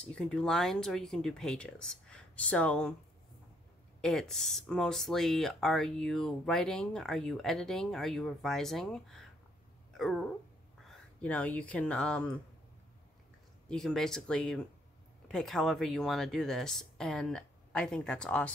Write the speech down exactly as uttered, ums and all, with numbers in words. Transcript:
You can do lines or you can do pages. So it's mostly, are you writing? Are you editing? Are you revising? You know, you can, um, you can basically pick however you wanna do this, and I think that's awesome.